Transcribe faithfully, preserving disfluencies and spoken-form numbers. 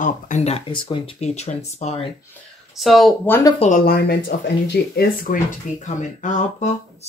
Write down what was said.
Up, and that is going to be transpiring. So wonderful alignment of energy is going to be coming up.